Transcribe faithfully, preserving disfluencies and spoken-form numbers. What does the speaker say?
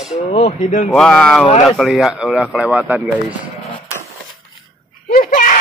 Aduh, hidung. Wow, udah keliat, udah kelewatan guys.